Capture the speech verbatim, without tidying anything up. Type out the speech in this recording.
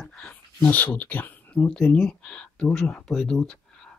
на сутки. Вот они тоже пойдут.